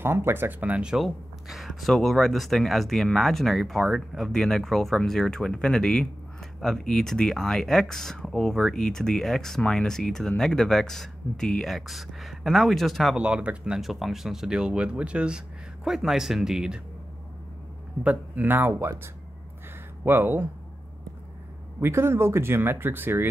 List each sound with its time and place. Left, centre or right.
0.0 s speech: right
0.9 s speech: centre
4.3 s speech: centre
13.1 s speech: centre
13.7 s speech: centre
15.8 s speech: centre
18.0 s speech: right
20.1 s speech: right
21.7 s speech: right